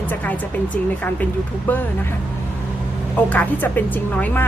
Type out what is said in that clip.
จะกลายจะเป็นจริงในการเป็นยูทูบเบอร์นะคะ โอกาสที่จะเป็นจริงน้อยมาก